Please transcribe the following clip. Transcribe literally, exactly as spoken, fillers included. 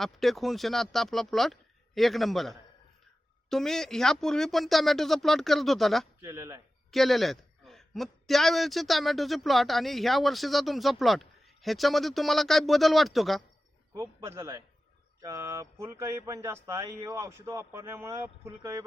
Uptake होऊन ना आता आपला प्लॉट एक नंबर आहे. तुम्ही ह्यापूर्वी पण टमॅटोचा प्लॉट करत होता ना? केलेला आहे. केलेले आहेत. मग त्यावेळेचे टमॅटोचे प्लॉट आणि ह्या वर्षीचा तुमचा प्लॉट ह्याच्यामध्ये तुम्हाला काय बदल वाटतो का? खूप बदल आहे. अं, फुलकळी पण जास्त आहे. हे औषध वापरल्यामुळे फुलकळी.